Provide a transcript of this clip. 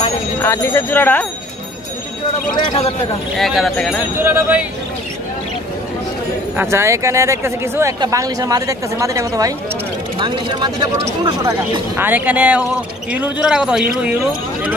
আর নিচের জোড়াটা? নিচের জোড়াটা পড়বে 1000 টাকা। 1000 টাকা না? আচ্ছা, এখানে দেখতেছি কিছু একটা বাংলিশের মাদি দেখতেছি, মাদিটা কত ভাই? বাংলিশের মাদিটা পড়বে 1500 টাকা। আর এখানে ইউলুর জোড়াটা কত? ইউলু ইউলু।